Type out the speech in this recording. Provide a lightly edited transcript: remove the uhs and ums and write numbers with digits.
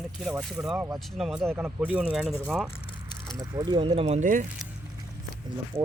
வந்து கீழே வச்சுக்கிட்டோம். வச்சுட்டு நம்ம வந்து அதுக்கான பொடி ஒன்று வேணுந்துருக்கோம். அந்த பொடியை வந்து நம்ம வந்து இதில்.